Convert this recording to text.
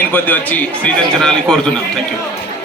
కొద్ది వచ్చి స్వీకరించాలని కోరుతున్నాం. Thank you.